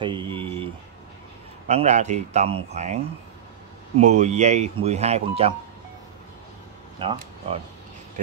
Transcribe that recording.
Thì bắn ra thì tầm khoảng 10 giây 12% đó. Rồi.